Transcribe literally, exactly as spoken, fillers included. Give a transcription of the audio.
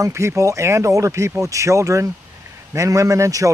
People and older people, children, men, women, and children.